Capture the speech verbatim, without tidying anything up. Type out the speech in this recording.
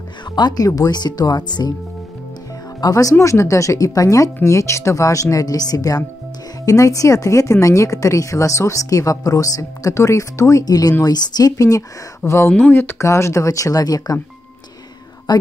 от любой ситуации. А возможно, даже и понять нечто важное для себя и найти ответы на некоторые философские вопросы, которые в той или иной степени волнуют каждого человека.